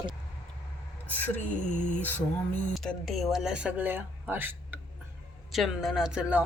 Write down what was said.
श्री स्वामी. तर देवाला सगळ्या अष्ट चंदनाचं लावून.